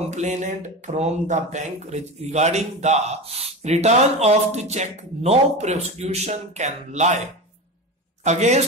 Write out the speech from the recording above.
Complainant from the bank regarding the return of the check, no prosecution can lie against.